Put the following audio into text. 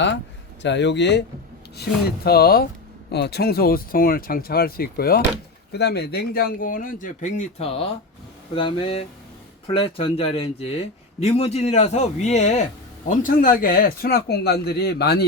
자, 여기 10리터 청소 오수통을 장착할 수 있고요. 그 다음에 냉장고는 이제 100리터, 그 다음에 플랫 전자레인지, 리무진이라서 위에 엄청나게 수납 공간들이 많이.